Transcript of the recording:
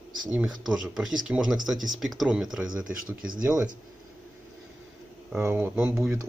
С ним их тоже. Практически можно, кстати, спектрометр из этой штуки сделать. Вот, но он будет